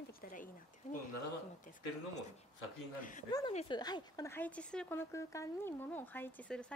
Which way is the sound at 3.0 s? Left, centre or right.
Left.